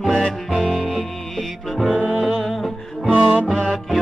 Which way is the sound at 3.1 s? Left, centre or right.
Right.